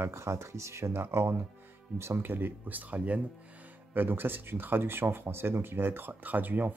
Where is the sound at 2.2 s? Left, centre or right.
Right.